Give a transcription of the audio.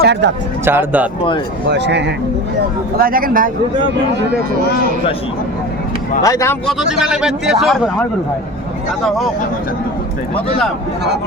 চার দাঁত। চার দাঁত। বয়স, হ্যাঁ হ্যাঁ। ও ভাই দেখেন ভাই। ভাই দাম কত দিবে লাগবে? আমার গরু ভাই। আচ্ছা হোক, কত দাম?